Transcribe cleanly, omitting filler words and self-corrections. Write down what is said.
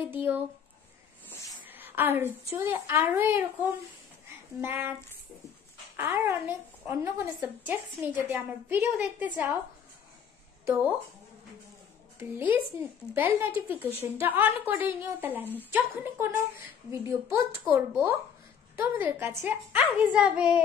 দিও। আর যদি আরও এরকম ম্যাথস আর অনেক অন্য কোনো সাবজেক্টস নিয়ে যদি আমার ভিডিও দেখতে চাও, তো প্লিজ বেল নোটিফিকেশনটা অন করে নিও, তাহলে আমি যখনই কোনো ভিডিও পোস্ট করব তোমাদের কাছে আগে যাবে।